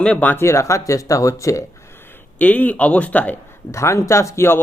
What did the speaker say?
বাঁচিয়ে রাখার চেষ্টা হচ্ছে। এই অবস্থায় ধান চাষ কী অবস্থা?